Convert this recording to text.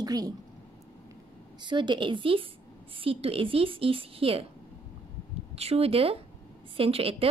Degree. So the axis, C2 axis is here through the central atom.